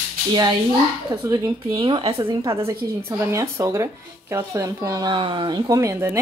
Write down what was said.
E aí, tá tudo limpinho. Essas empadas aqui, gente, são da minha sogra, que ela tá fazendo por uma encomenda, né?